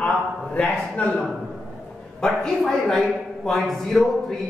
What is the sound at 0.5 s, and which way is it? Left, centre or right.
Speech, centre.